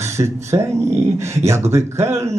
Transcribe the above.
Nasyceni, jakby kelner.